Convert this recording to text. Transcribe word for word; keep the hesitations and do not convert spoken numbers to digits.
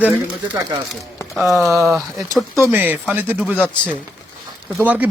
ব্যাগের মধ্যে টাকা আছে। আহ, এই ছোট্ট মেয়ে পানিতে ডুবে যাচ্ছে, তো তোমার কি?